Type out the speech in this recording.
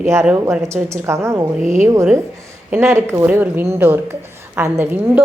யாரோ உடச்சி வச்சுருக்காங்க. அங்கே ஒரே ஒரு என்ன இருக்குது? ஒரே ஒரு விண்டோ இருக்குது. அந்த விண்டோ.